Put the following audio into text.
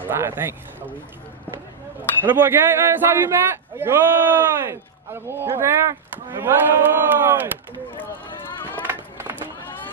A lot, I think. Hello, boy, gang. Hey, that's how you, Matt? Good. You're there? Good boy.